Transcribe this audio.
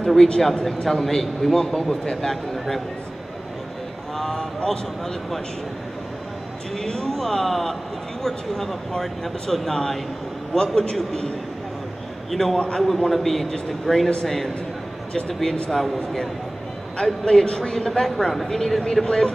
To reach out to them, tell them, hey, we want Boba Fett back in the Rebels. Okay. Also, another question. Do you, if you were to have a part in Episode 9, what would you be? You know what? I would want to be just a grain of sand, just to be in Star Wars again. I'd play a tree in the background. If you needed me to play a